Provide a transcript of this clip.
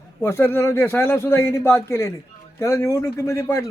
वसंतराव देसाईला सुद्धा यांनी बाद केलेले, त्याला निवडणुकीमध्ये पाडलं.